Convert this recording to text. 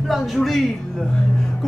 L'angiulillo,